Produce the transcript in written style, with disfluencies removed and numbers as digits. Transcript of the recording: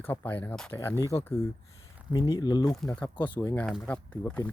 เข้าไปนะครับ แต่อันนี้ก็คือ มินิละลุนะครับ ก็สวยงามนะครับ ถือว่าเป็น